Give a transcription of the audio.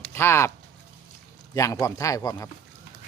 ทาบ อย่างพร้อมท่ายพร้อมครับ